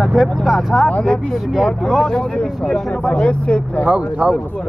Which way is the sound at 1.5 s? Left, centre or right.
Centre.